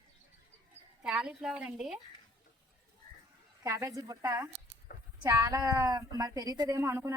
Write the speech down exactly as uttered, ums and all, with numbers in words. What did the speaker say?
Cauliflower అండి, cabbage బుట్ట చాలా మరి పెరుగుతుందేమో అనుకున్నాను.